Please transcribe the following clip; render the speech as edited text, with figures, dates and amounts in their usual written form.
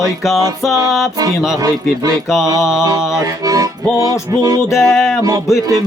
Той кацапський наглий підлий кат. Бо ж будемо бити.